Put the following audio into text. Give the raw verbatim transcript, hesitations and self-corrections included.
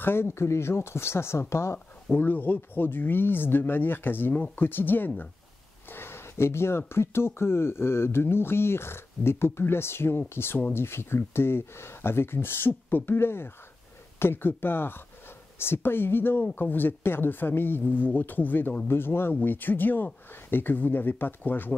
Que les gens trouvent ça sympa, on le reproduise de manière quasiment quotidienne. Eh bien, plutôt que euh, de nourrir des populations qui sont en difficulté avec une soupe populaire, quelque part, c'est pas évident quand vous êtes père de famille, que vous vous retrouvez dans le besoin ou étudiant et que vous n'avez pas de quoi joindre.